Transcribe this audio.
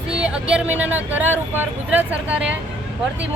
11 મહિનાના કરાર ઉપર ગુજરાત સરકારે ભરતી.